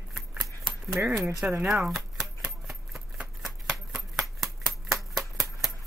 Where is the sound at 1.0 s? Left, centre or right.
Right.